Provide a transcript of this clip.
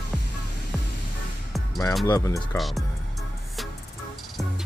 Man, I'm loving this car, man.